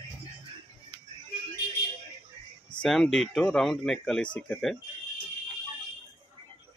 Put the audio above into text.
Same ditto round ನೆಕ್ಕಲ್ಲಿ ಸಿಕ್ಕತ್ತೆ.